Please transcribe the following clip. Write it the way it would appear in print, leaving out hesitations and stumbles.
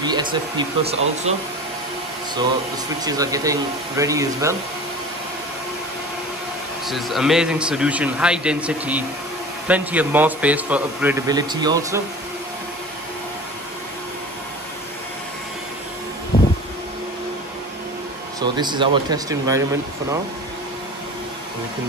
SFP Plus also. So the switches are getting ready as well. This is amazing solution, high density, plenty of more space for upgradability also. So this is our test environment for now. We can